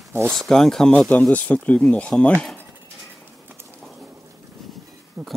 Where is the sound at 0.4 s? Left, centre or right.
Centre.